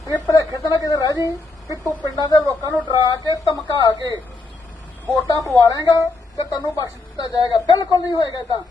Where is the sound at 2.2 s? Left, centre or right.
Left.